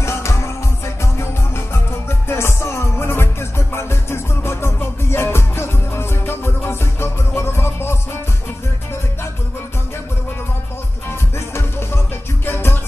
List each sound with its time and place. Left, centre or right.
0.0 s music: left
11.3 s music: left